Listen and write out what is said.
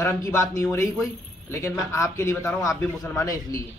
धर्म की बात नहीं हो रही कोई, लेकिन मैं आपके लिए बता रहा हूँ, आप भी मुसलमान हैं इसलिए।